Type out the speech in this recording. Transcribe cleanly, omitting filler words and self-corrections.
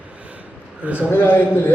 இந்த சமுதாயத்தில்.